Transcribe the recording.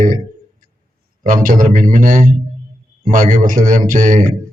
रामचंद्र मिनमिने, मागे बसलेले आमचे.